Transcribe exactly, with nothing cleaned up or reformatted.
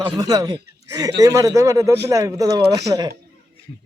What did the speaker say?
আমি এই মাঠে দৌড় মাঠে দৌড় দিলে আমি তো বলা।